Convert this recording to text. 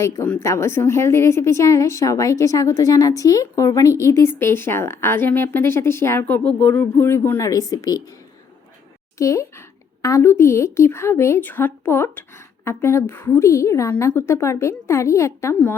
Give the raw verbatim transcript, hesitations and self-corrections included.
আলাইকুম, Tabassum healthy recipe চ্যানেলে সবাইকে স্বাগত জানাচ্ছি। কোরবানি ঈদ স্পেশাল আজ আমি আপনাদের সাথে শেয়ার করব গরুর ভুঁড়ি ভুনা রেসিপি। কে আলু দিয়ে কিভাবে ঝটপট আপনারা ভুঁড়ি রান্না করতে পারবেন তারই একটা।